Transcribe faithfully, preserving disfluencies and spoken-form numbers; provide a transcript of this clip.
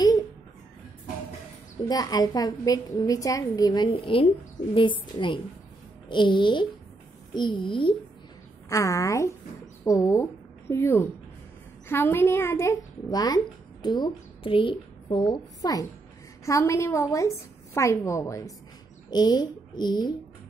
The alphabet which are given in this line. A, E, I, O, U. How many are there? One, two, three, four, five. How many vowels? Five vowels. A, E,